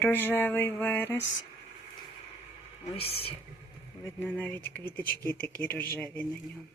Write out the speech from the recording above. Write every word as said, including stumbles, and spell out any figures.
Рожевий верес. Ось, видно, навіть квіточки такі рожеві на ньому.